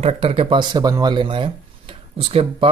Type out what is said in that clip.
Contractor के पास से बनवा लेना है। उसके बाद।